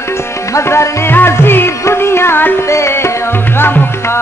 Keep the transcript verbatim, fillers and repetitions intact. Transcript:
मज़र न्याज़ी दुनिया ते गम।